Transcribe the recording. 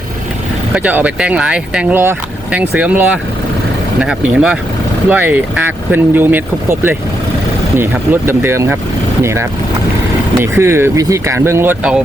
เขาจะเอาไปแต่งหลายแต่งรอแต่งเสริมรอ นะครับนี่เห็นว่าร้อยอาร์คเพิ่นยูเม็ดครบๆเลย นี่ครับรถเดิมๆครับนี่ครับ นี่คือวิธีการเบื้องรถเอา